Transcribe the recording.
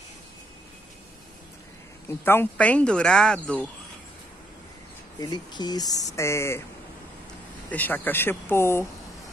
Então, pendurado, ele quis deixar cachepô.